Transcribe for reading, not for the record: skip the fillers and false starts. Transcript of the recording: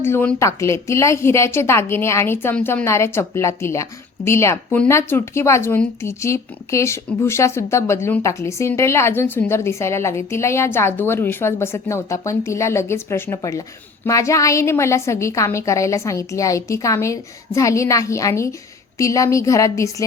बदलून टाकले. तिला हिऱ्याचे दागिने आणि चमचमणाऱ्या चपला तिला दिल्या. पुन्हा चुटकी वाजवून तिची केशभूषासुद्धा बदलून टाकली. सिंड्रेला अजून सुंदर दिसायला लागली. तिला या जादूवर विश्वास बसत नव्हता, पण तिला लगेच प्रश्न पडला. माझ्या आईने मला सगळी कामे करायला सांगितली आहे. ती कामे झाली नाही आणि तिला मी घरात दिसले.